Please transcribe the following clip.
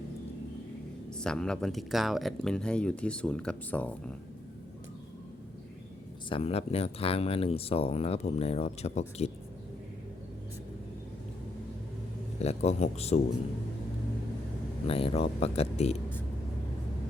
สำหรับวันที่ 9 แอดมินให้อยู่ที่ 0 กับ 2 สำหรับแนวทางมา 1 2 นะครับผมในรอบเฉพาะกิจ แล้วก็ 60 ในรอบปกติ